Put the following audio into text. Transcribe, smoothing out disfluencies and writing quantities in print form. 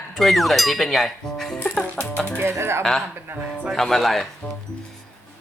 ช่วยดูหน่อยสิเป็นไง เกสจะเอามาทำเป็นอะไร ทำอะไร